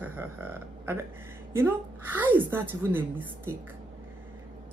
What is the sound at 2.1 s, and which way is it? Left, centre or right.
Speech, centre.